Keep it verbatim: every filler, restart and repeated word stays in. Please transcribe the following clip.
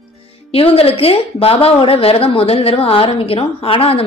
இவங்களுக்கு பாபாவோட விரதம் முதல் தடவை ஆரம்பிக்கிறோம். ஆனால் அந்த